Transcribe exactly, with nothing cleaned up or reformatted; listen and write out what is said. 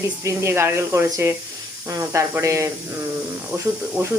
Disprin দিয়ে gargle করেছে, তারপরে ওষুধ ওষুধ।